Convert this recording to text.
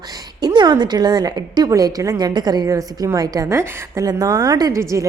ഇന്ന് ഞാൻ വന്നിട്ടുള്ളത് നല്ല അടിപൊളിയായിട്ടുള്ള ഞണ്ട് കറി റെസിപ്പിയുമായിട്ടാണ്. നല്ല നാടൻ രുചിയിൽ.